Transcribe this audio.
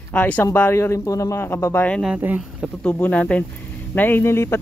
Isang baryo rin po ng mga kababayan natin, katutubo natin, na inilipat.